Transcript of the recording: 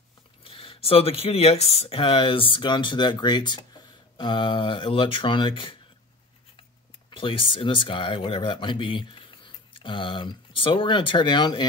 So the QDX has gone to that great electronic place in the sky, whatever that might be. So we're going to tear down